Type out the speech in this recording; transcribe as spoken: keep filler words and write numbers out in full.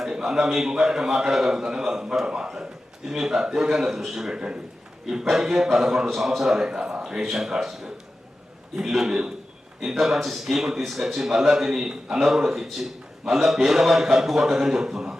అన్న మీ ముంగట మాట్లాడగలుగుతాను, వాళ్ళ ముంగట మాట్లాడండి. ఇది మీరు ప్రత్యేకంగా దృష్టి పెట్టండి. ఇప్పటికే పదకొండు సంవత్సరాలు అయిందన్న, రేషన్ కార్డ్స్ లేవు, ఇల్లు లేవు. ఇంత మంచి స్కీమ్ తీసుకొచ్చి మళ్ళా దీన్ని అనర్హులకు ఇచ్చి మళ్ళా పేదవాడి కడుపు కొట్టకని చెప్తున్నా.